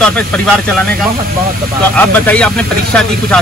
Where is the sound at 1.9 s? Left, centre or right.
Centre.